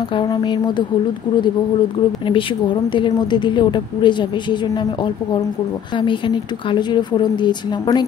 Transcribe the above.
কারণ আমি এর মধ্যে হলুদ গুঁড়ো দেবো। হলুদ গুঁড়ো মানে বেশি গরম তেলের মধ্যে দিলে ওটা পুড়ে যাবে, সেই জন্য আমি অল্প গরম করব। আমি এখানে একটু কালো জিরে ফোড়ন দিয়েছিলাম। অনেক।